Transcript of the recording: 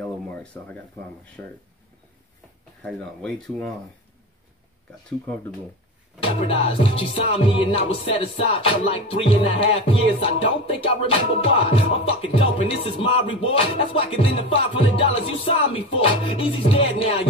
Yellow mark, so I got to put on my shirt. Had it on way too long. Got too comfortable. Jeopardized. She signed me and I was set aside for like 3.5 years. I don't think I remember why. I'm fucking dope and this is my reward. That's whacker than the $500 you signed me for. Eazy's dead now.